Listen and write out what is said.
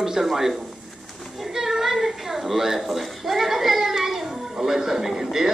بيسلموا عليكم. الله يحفظك. وأنا بسلم عليهم. الله يسلمك. انت؟